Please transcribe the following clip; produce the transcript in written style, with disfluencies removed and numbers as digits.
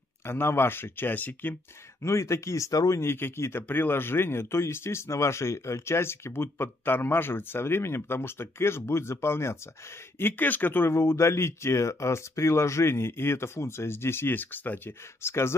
на ваши часики, ну и такие сторонние какие-то приложения, то, естественно, ваши часики будут подтормаживать со временем, потому что кэш будет заполняться. И кэш, который вы удалите с приложений, и эта функция здесь есть, кстати сказать,